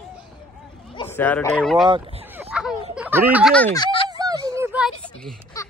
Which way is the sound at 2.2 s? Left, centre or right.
Centre.